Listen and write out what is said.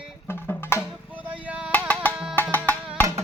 எழுப்புதையா.